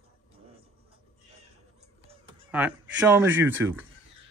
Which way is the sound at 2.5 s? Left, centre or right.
Centre.